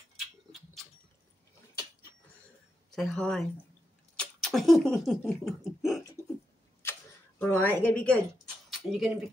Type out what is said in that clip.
Say hi. All right, you're going to be good. You're going to be